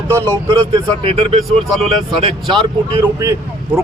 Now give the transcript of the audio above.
लवकरच त्याचा टेंडर बेसवर चालवलं आहे. 4.5 कोटी रुपये.